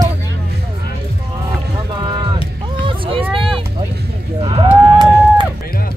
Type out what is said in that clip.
Oh, come on. Oh, excuse me.